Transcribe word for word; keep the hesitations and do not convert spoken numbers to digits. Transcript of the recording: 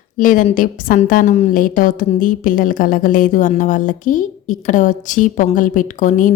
లేదంటే సంతానం లేట్ అవుతుంది, పిల్లలు కలగలేదు అన్న వాళ్ళకి ఇక్కడ వచ్చి పొంగల్ పెట్టుకొని.